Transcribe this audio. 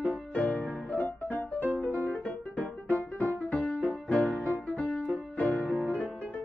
(no speech)